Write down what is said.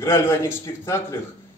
Играли в одних спектаклях.